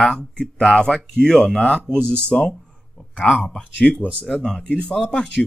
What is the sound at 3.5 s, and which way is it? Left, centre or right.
Speech, centre.